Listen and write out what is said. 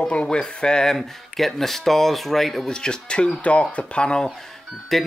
Trouble with getting the stars right. It was just too dark, the panel.